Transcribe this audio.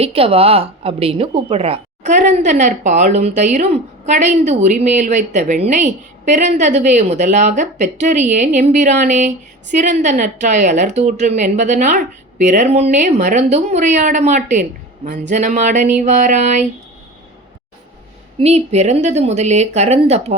குளிக்கவா அப்படின்னு கூப்பிடுறா. கரந்தனர் பாலும் தயிரும் கடைந்து உரிமேல் வைத்த வெண்ணெய் பிறந்ததுவே முதலாகப் பெற்றறியேன் எம்பிரானே. சிறந்த நற்றாய் அலர் தூற்றும் என்பதனால் பிறர் முன்னே மறந்தும் உரையாட மாட்டேன். மஞ்சனமாட நீ வாராய். நீ பிறந்தது முதலே கறந்த.